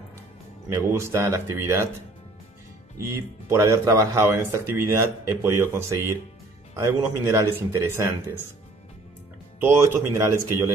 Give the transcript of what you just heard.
Me gusta la actividad y por haber trabajado en esta actividad he podido conseguir algunos minerales interesantes. Todos estos minerales que yo le